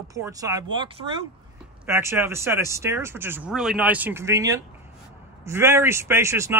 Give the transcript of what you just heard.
Portside walkthrough. We actually have a set of stairs, which is really nice and convenient. Very spacious,